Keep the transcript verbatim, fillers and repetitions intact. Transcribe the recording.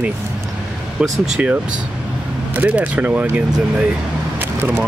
With some chips. I did ask for no onions and they put them on.